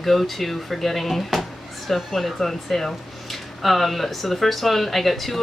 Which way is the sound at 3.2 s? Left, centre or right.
Centre.